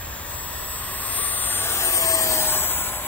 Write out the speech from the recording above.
(no speech)